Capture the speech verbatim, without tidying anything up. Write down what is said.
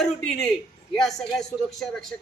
रुटीने या सगळ्या सुरक्षा रक्षक.